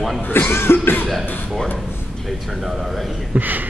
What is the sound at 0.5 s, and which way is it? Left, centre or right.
Cough, left.